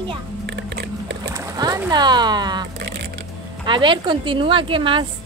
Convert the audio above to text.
Anda. A ver, continúa, ¿qué más?